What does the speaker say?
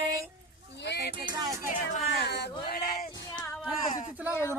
ये बिरू देवा घोड्याची आवा. तिथे लावायचं.